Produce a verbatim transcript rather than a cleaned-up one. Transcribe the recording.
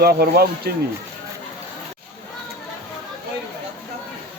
দোয়া করবা, বুঝছেন নি?